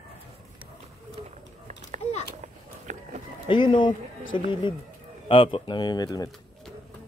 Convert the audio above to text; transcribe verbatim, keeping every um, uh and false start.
Ala. Ayun oh, sa gilid. Ah po, namimilmit.